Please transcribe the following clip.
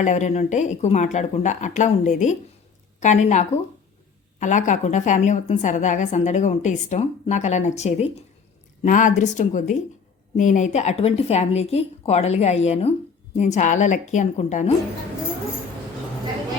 ఎవరైనా ఉంటే ఎక్కువ మాట్లాడకుండా అట్లా ఉండేది. కానీ నాకు అలా కాకుండా ఫ్యామిలీ మొత్తం సరదాగా సందడిగా ఉంటే ఇష్టం. నాకు అలా నచ్చేది. నా అదృష్టం కొద్దీ నేనైతే అటువంటి ఫ్యామిలీకి కోడలుగా అయ్యాను. నేను చాలా లక్కీ అనుకుంటాను.